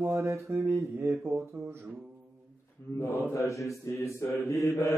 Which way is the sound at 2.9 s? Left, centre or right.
Left.